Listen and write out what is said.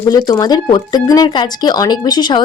এগুলো তোমাদের প্রত্যেক দিনের কাজকে অনেক বেশি সহজ।